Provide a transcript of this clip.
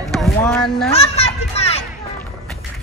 One.